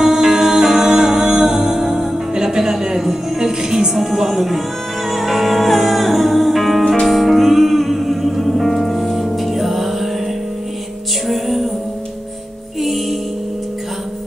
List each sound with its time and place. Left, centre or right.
0.0 s music: centre
11.2 s music: centre